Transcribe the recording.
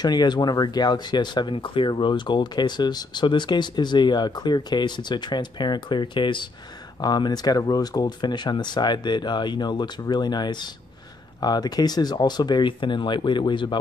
Showing you guys one of our Galaxy S7 clear rose gold cases. So this case is a clear case. It's a transparent clear case, and it's got a rose gold finish on the side that looks really nice. The case is also very thin and lightweight. It weighs about